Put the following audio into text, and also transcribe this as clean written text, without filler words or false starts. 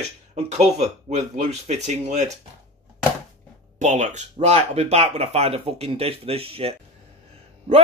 And cover with loose fitting lid. Bollocks. Right, I'll be back when I find a fucking dish for this shit.